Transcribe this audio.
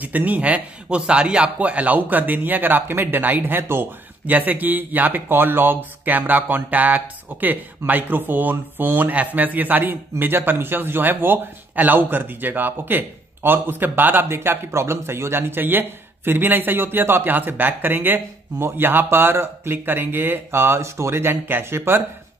जितनी है वो सारी आपको अलाउ कर देनी है अगर आपके में डिनाइड है तो। जैसे कि यहाँ पे call logs, camera, contacts, okay, microphone, phone, SMS, ये सारी मेजर परमिशंस जो है वो अलाउ कर दीजिएगा आप, ओके। और उसके बाद आप देखिए आपकी प्रॉब्लम सही हो जानी चाहिए। फिर भी नहीं सही होती है तो आप यहां से बैक करेंगे, यहां पर क्लिक करेंगे storage and cache पर।